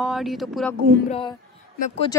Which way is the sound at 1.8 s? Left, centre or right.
Centre.